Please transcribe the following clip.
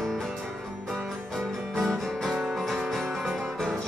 (no speech)